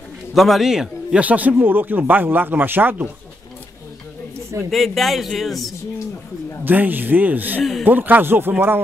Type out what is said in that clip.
Dona Marinha, e a senhora sempre morou aqui no bairro Largo do Machado? Mudei 10 vezes. 10 vezes? Quando casou, foi morar